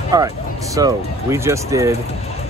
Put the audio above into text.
All right, so we just did